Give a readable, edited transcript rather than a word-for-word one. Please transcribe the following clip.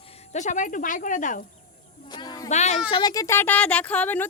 তো সবাই একটু বাই করে দাও। বাই সবাইকে, টাটা, দেখা হবে।